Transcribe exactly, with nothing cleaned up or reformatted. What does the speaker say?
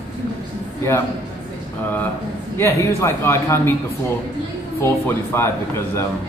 Yeah. Uh, yeah, he was like, "Oh, I can't meet before four forty-five because um,